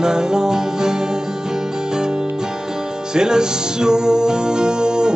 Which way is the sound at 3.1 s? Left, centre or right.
Right.